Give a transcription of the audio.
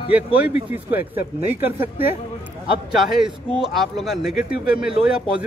ये कोई भी चीज़ को एक्सेप्ट नहीं कर सकते। अब चाहे इसको आप लोग नेगेटिव वे में लो या पॉजिटिव।